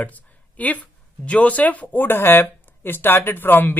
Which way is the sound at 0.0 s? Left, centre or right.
Left.